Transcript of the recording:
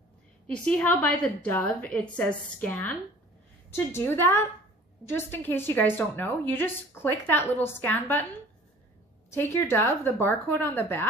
You see how by the Dove it says scan? To do that, just in case you guys don't know, you just click that little scan button, take your Dove, the barcode on the back.